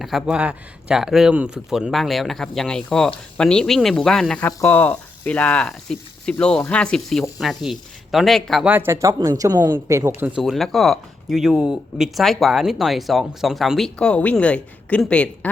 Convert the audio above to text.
นะครับว่าจะเริ่มฝึกฝนบ้างแล้วนะครับ ยังไงก็วันนี้วิ่งในหมู่บ้านนะครับ ก็เวลา 10 10 โล 54 6 นาที ตอนแรกกะว่าจะ jog 1 ชั่วโมง pace 600 แล้วก็อยู่ๆบิดซ้ายขวานิดหน่อย 2 2 3 วิก็วิ่งเลยขึ้น pace